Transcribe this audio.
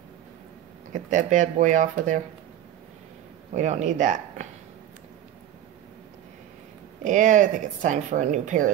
Get that bad boy off of there. We don't need that. Yeah, I think it's time for a new pair.